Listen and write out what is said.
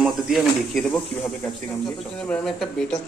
মধ্যে দিয়ে আমি দেখিয়ে দেবো কীভাবে ক্যাপসিকাম দিয়ে। আমি একটা বেটার।